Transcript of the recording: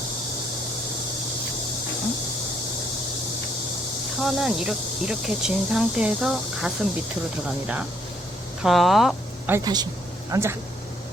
응? 선은 이렇게 쥔 상태에서 가슴 밑으로 들어갑니다. 더, 아니 다시 앉아.